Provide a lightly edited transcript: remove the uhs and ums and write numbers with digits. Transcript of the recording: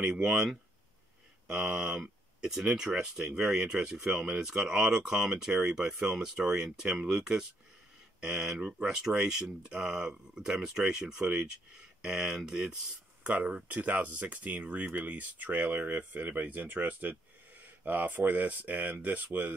It's an interesting, very interesting film, and it's got auto commentary by film historian Tim Lucas and restoration demonstration footage, and it's got a 2016 re-release trailer if anybody's interested for this. And this was